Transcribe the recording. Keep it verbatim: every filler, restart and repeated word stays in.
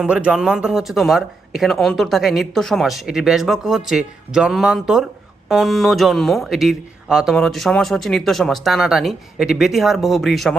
নম্বরে জন্মান্তর হচ্ছে তোমার এখানে অন্তর থাকায় নিত্য সমাস, এটির ব্যাসবাক্য হচ্ছে জন্মান্তর অন্য জন্ম, এটির তোমার হচ্ছে সমাস হচ্ছে নিত্য সমাস, টানাটানি, এটি ব্যতিহার বহুব্রীহি সমাস।